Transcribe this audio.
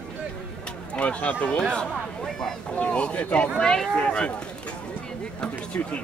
Oh, it's not the Wolves? Is it Wolves? It's all the Wolves. Yeah, it's Right. Wolves. There's two teams.